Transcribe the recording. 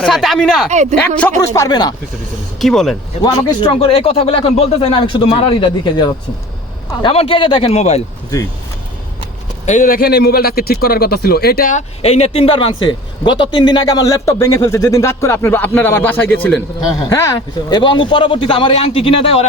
সাথে আমি না 100 পুরুষ পারবে না। কি বলেন? ও আমাকে স্ট্রং করে এই কথাগুলো এখন বলতে চাই না, আমি শুধু মারারিটা দিকে যাচ্ছি। এমন কি এই যে দেখেন মোবাইল, এই যে দেখেন এই মোবাইলটা আজকে ঠিক করার কথা ছিল, এটা এই নিয়ে তিনবার ভাঙছে। গত 3 দিন আগে আমার ল্যাপটপ ভেঙে ফেলছে, যেদিন রাত করে আপনার আমার বাসায় গেছিলেন। হ্যাঁ, এবং পরবর্তীতে আমার এই আংটি কিনে দেয় ওরা।